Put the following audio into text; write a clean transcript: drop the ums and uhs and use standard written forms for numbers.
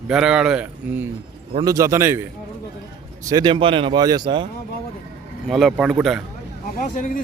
బేరగాడవే. రెండు జతనే ఇవి. సేద్యం పనేనా? బాగా చేస్తా మళ్ళీ పండుకుంటా.